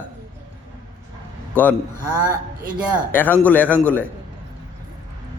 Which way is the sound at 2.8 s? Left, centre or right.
Centre.